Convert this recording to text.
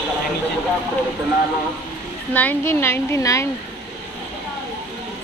1999।